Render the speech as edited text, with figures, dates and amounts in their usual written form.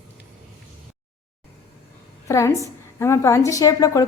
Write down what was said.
Friends, நம்ம இப்போ 5 ஷேப்பில்.